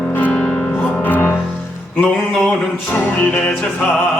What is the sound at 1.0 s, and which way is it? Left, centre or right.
Music, left.